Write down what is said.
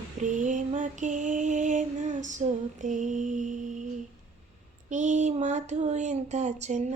ಪ್ರೇಮಕ್ಕೆ ನಾ ಸೋತೆ. ಈ ಮಾತು ಎಂಥ ಚೆನ್ನ.